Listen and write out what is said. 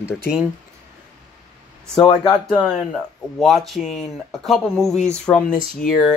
13. So I got done watching a couple movies from this year.